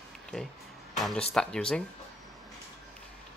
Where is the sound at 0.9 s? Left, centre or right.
Centre.